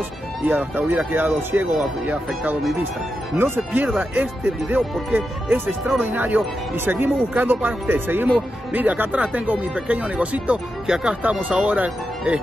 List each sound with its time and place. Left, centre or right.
0.5 s speech: centre